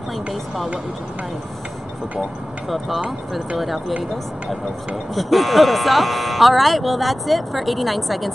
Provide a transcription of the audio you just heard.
Playing baseball, what would you play? Football. Football for the Philadelphia Eagles? I'd hope so. You hope so? All right, well, that's it for 89 Seconds.